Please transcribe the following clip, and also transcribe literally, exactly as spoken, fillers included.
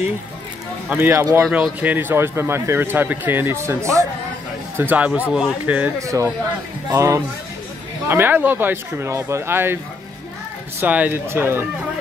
I mean, yeah, watermelon candy's always been my favorite type of candy since since I was a little kid. So, um, I mean, I love ice cream and all, but I've decided to.